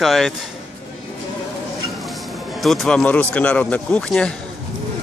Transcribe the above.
Тут вам русская народная кухня.